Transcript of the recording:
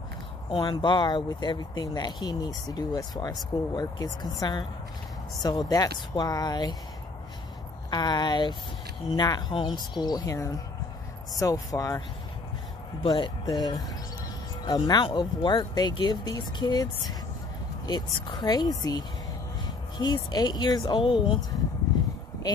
on bar with everything that he needs to do as far as schoolwork is concerned. So that's why I've not homeschooled him so far. But the amount of work they give these kids, it's crazy. He's 8 years old.